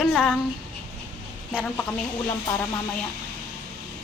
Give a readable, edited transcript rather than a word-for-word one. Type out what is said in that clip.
Yun lang. Meron pa kaming ulam para mamaya.